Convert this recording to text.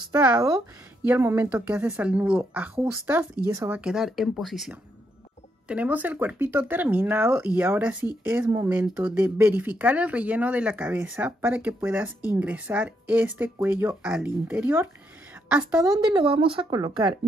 Y al momento que haces el nudo ajustas y eso va a quedar en posición. Tenemos el cuerpito terminado y ahora sí es momento de verificar el relleno de la cabeza para que puedas ingresar este cuello al interior. ¿Hasta dónde lo vamos a colocar?